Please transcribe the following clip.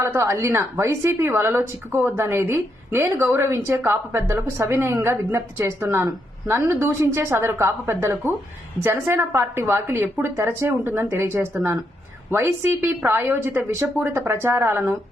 అల్లిన వైసీపీ వలలో చిక్కుకోవద్దనేది నేను గౌరవించే కాపు పెద్దలకు సవినయంగా విజ్ఞప్తి చేస్తున్నాను. నన్ను దూషించే సదరు కాపు పెద్దలకు జనసేన పార్టీ వాకిలి ఎప్పుడు తెరచే ఉంటుందని తెలియజేస్తున్నాను. వైసీపీ ప్రాయోజిత విషపూరిత ప్రచారాలను